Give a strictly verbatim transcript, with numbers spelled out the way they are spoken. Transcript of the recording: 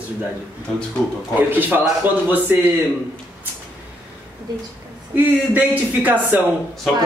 Então desculpa, corta. Eu quis falar quando você... Identificação. Identificação. Só.